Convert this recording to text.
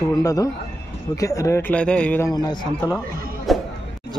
ఉండదు. ఓకే, రేట్లు అయితే ఈ విధంగా ఉన్నాయి సంతలో.